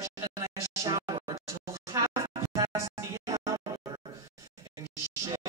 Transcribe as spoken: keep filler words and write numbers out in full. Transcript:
and I shower till half past the hour and shave.